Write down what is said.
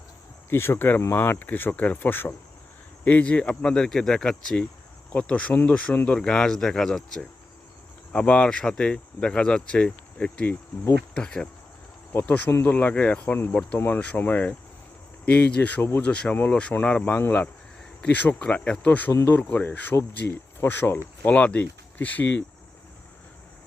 কৃষকের মাঠ, কৃষকের ফসল। এই যে আপনাদেরকে দেখাচ্ছি কত সুন্দর সুন্দর ঘাস দেখা যাচ্ছে, আবার সাথে দেখা যাচ্ছে একটি ভুট্টা ক্ষেত। কত সুন্দর লাগে এখন বর্তমান সময়ে এই যে সবুজ ও শ্যামল সোনার বাংলার কৃষকরা এত সুন্দর করে সবজি, ফসল, ফলাদি কৃষি।